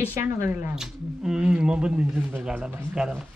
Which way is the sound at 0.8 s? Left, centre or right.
Centre.